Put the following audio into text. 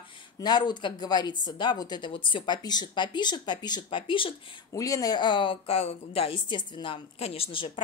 Народ, как говорится, да, вот это вот все попишет, попишет, попишет, попишет. У Лены, да, естественно, конечно же,